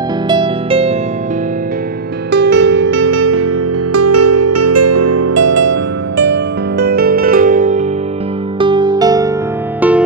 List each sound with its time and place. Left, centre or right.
0.3 s music: centre
2.3 s music: right
6.1 s music: right
8.5 s music: centre